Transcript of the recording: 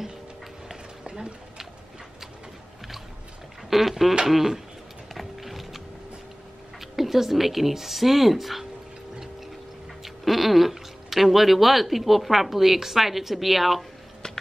It doesn't make any sense. And what it was, people were probably excited to be out.